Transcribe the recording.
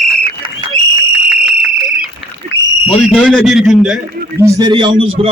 Tabii böyle bir günde bizleri yalnız bırak.